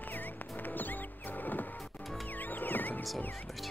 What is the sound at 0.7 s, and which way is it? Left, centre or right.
Music, left.